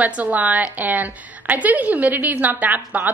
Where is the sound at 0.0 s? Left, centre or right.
Right.